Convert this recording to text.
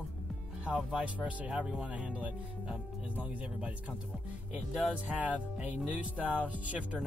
How vice versa, however you want to handle it, as long as everybody's comfortable. It does have a new style shifter.